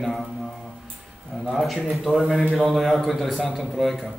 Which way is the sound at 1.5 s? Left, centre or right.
Centre.